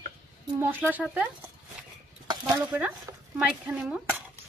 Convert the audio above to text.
মশলার সাথে ভালো করে মাইখা নেব।